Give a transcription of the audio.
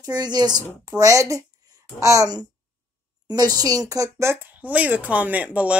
Through this bread machine cookbook, leave a comment below.